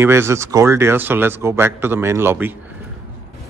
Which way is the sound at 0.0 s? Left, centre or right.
Centre.